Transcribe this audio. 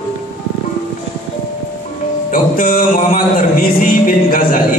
Dr. Muhammad Tarmizi bin Ghazali.